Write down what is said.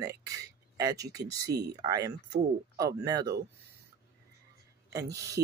As you can see, I am full of metal. And